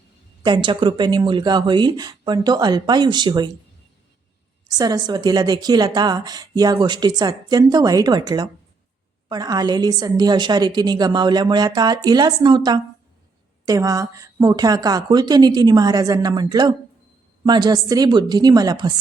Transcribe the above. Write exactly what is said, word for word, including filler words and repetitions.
त्यांच्या कृपेने मुलगा होईल, पण तो अल्पायुषी होईल. सरस्वतीला देखील आता या गोष्टीचं अत्यंत वाईट वाटलं, पण आलेली संधी अशा रीतीने गमावल्यामुळे आता इलाज नव्हता. तेव्हा मोठ्या काकुळतेने तिने महाराजांना म्हटलं, माझ्या स्त्री बुद्धीने मला फस.